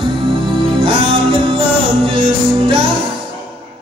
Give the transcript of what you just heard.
How can love just die?